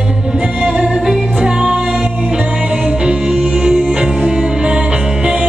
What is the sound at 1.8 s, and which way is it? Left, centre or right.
Music, centre.